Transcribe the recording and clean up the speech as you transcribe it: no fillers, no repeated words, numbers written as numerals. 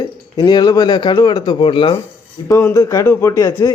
இனி எல்லாம் போல கடுகு எடுத்து போடலாம். இப்போ வந்து கடுகு போட்டியாச்சு.